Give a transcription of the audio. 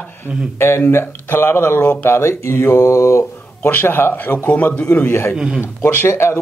Tallaabada loo qaaday iyo qorshaha xukuumaddu inuu yahay qorshe aada.